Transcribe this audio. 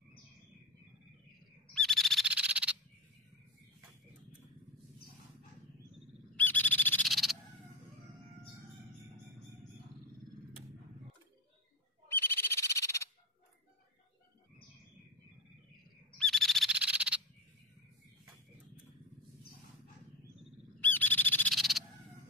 (no speech)